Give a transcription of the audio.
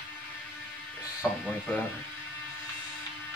Something like that.